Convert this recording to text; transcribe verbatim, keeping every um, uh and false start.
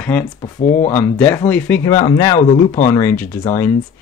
Hats before. I'm definitely thinking about them now, the Lupinranger designs.